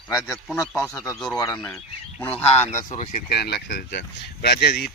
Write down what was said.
राज्यात पुन्हा पावसाचा जोर वाढणार आहे. म्हणून हा अंदाज सर्व शेतकऱ्यांनी लक्षात घ्यायचा. राज्यात.